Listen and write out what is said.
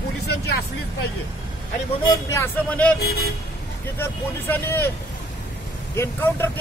पोलिसांची असलीच पाहिजे. आणि म्हणून मी असं म्हणेन की जर पोलिसांनी एन्काउंटर.